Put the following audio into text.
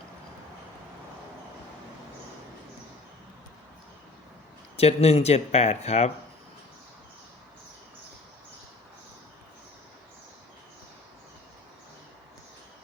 71 78ครับ